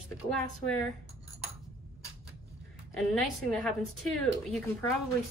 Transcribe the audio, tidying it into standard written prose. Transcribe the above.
The glassware. And a nice thing that happens too, you can probably